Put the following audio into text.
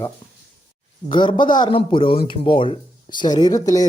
ഗർഭധാരണം പുരോഗമിക്കുമ്പോൾ ശരീരത്തിലെ